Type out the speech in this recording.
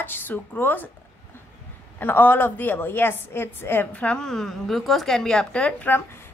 Sucrose, and all of the above. Yes, it's from glucose can be obtained from